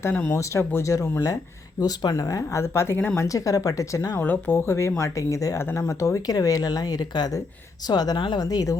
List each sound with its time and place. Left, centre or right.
0.1 s speech: left
0.7 s speech: left
1.8 s speech: left
3.2 s speech: left
4.2 s speech: left
8.4 s speech: left